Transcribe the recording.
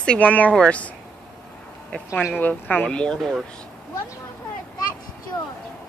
See one more horse. If one will come. One more horse. One more horse, that's George.